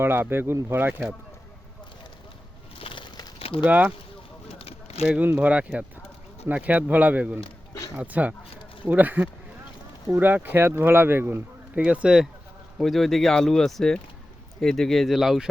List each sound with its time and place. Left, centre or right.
0.0 s speech: right
2.9 s bird: left
3.6 s speech: centre
5.0 s speech: centre
11.7 s speech: centre
12.8 s speech: centre